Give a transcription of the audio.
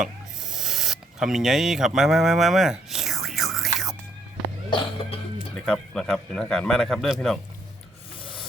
ทำยังไงครับมามามามามา เลยครับนะครับเป็นทางการมากนะครับเด้อพี่น้อง